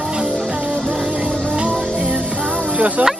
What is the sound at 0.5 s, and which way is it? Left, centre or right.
Music, right.